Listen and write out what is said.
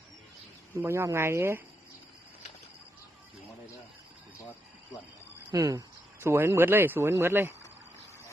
มันบ่ยอมง่ายเด้ อยู่มาได้เด้ออยู่บ่ส่วน อืมสวยเหมือดเลยสวยเหมือดเลย